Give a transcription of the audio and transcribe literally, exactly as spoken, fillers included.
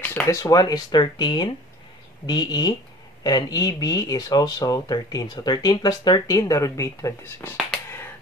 So this one is thirteen D E, and E B is also thirteen. So thirteen plus thirteen, that would be twenty-six.